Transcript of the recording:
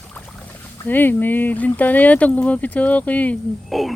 Ay, may linta na yatang kumapit sa akin. Oh.